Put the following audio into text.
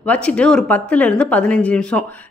வச்சுட்டு ஒரு 10லேருந்து 15 நிமிஷம்.